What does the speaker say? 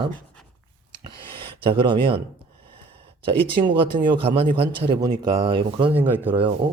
자, 그러면 자, 이 친구 같은 경우 가만히 관찰해 보니까 여러분 그런 생각이 들어요.